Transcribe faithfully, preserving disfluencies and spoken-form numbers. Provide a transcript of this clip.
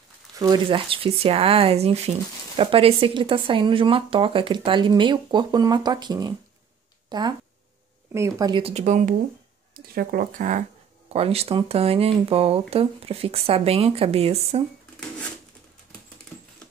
Flores artificiais, enfim, pra parecer que ele tá saindo de uma toca, que ele tá ali meio corpo numa toquinha, tá? Meio palito de bambu, a gente vai colocar cola instantânea em volta pra fixar bem a cabeça.